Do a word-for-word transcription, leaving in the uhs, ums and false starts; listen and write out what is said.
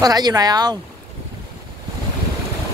Có thả chiều này không?